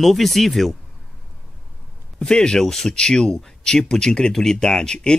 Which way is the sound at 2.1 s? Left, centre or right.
Centre.